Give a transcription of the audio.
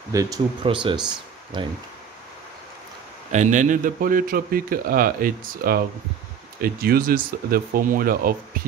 The two process, right? And then in the polytropic, it uses the formula of P